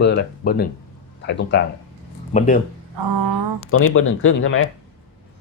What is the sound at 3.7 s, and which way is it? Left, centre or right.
Speech, centre.